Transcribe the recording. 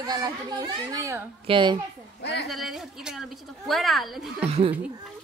La Cristina yo. ¿Qué? Bueno, se le dijo, quiten a los bichitos fuera. Le dijo.